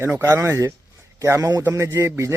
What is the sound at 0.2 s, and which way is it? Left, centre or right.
A man's voice, right.